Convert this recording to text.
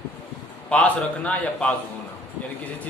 पास रखना या पास होना, यानी किसी चीज।